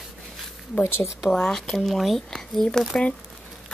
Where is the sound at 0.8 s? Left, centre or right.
Left.